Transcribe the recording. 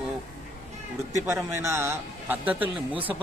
వృత్తిపరమైన పద్ధతుల్ని.